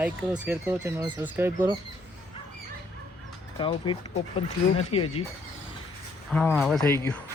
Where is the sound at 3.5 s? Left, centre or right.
Centre.